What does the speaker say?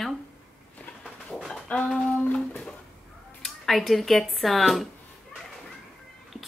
I did get some.